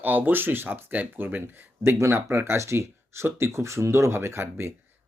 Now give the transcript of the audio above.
অবশ্যই সাবস্ক্রাইব করবেন। দেখবেন আপনার কাজটি সত্যি খুব সুন্দরভাবে খাটবে।